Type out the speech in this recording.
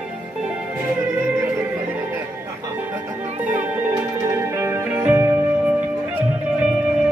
(no speech)